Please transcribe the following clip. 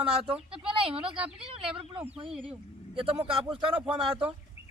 આવ્યો તો? તો પેલા એનો કાપી દીધો લેબર, પેલો ઊભો રહ્યો. એ તો હું કાપુસ. કાનો ફોન આવ્યો તો?